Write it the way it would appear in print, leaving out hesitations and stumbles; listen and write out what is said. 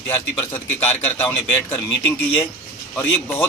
विद्यार्थी परिषद के कार्यकर्ताओं ने बैठकर मीटिंग की है और ये बहुत।